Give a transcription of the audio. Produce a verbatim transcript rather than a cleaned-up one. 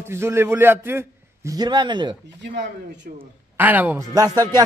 Yuz dollar bo'lyapti-yu, yigirma million. Yigirma million uchovi. Ana bo'lmasa, dastlabki.